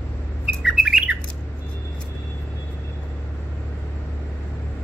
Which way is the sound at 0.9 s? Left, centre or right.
Centre.